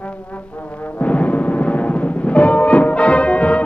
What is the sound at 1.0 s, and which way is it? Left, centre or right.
Timpani, left.